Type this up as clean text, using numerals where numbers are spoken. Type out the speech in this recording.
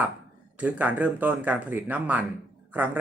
บถึงการเริ่มต้นการผลิตน้ำมันครั้ง